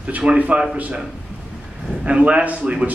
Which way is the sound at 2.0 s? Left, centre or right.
Right.